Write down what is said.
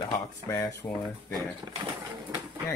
The Hulk smash one. Then yeah.